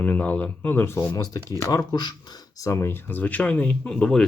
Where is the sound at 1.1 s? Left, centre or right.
Left.